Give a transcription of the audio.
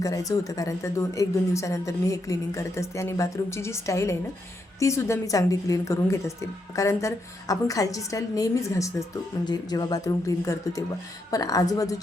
करायचं होतं, कारण तर 1-2 दिवसानंतर मी हे क्लिनिंग करत असते आणि बाथरूमची जी स्टाईल आहे ना, तीसुद्धा मी चांगली क्लीन करून घेत असते. कारण तर आपण खालची स्टाईल नेहमीच घासत असतो, म्हणजे जेव्हा बाथरूम क्लीन करतो तेव्हा, पण आजूबाजूची.